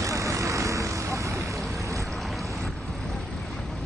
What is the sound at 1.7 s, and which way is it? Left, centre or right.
Boat, right.